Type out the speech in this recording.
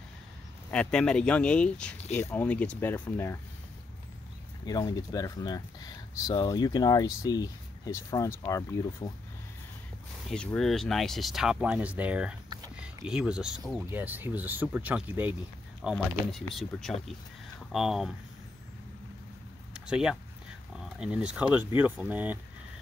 At them at a young age, it only gets better from there. It only gets better from there. So you can already see his fronts are beautiful. His rear is nice. His top line is there. He was a, oh yes, he was a super chunky baby. Oh my goodness, he was super chunky. So yeah, and then his color's beautiful, man.